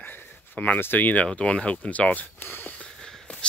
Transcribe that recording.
From Manister, you know, the one that opens odd.